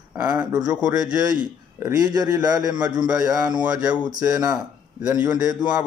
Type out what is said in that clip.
Ndo ridjo koredjeyi, ridje rilale majumba yanu wadjau tsena. Idhan iyo nde dua.